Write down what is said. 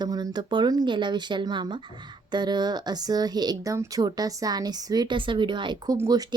म्हणून तो पळून गेला विशाल मामा. तर असं हे एकदम छोटासा आणि स्वीट असा व्हिडिओ आहे. खूप गोष्टी.